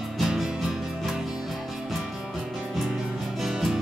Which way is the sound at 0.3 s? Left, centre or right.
Centre.